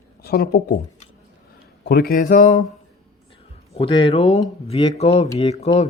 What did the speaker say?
선을 뽑고 그렇게 해서 그대로 위에 거, 위에 거,